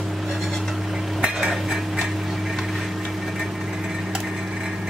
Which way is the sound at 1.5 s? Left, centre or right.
Centre.